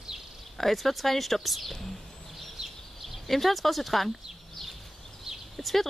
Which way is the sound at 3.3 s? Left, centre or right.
Centre.